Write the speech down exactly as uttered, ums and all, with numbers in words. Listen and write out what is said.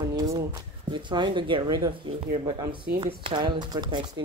You. They're trying to get rid of you here, but I'm seeing this child is protecting.